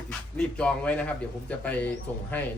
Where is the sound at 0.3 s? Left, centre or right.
Centre.